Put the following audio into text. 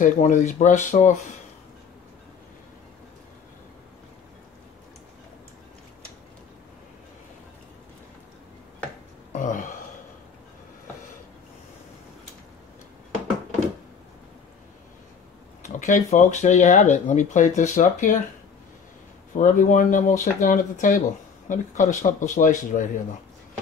Take one of these breasts off. Okay, folks, there you have it. Let me plate this up here for everyone, and then we'll sit down at the table. Let me cut a couple of slices right here, though.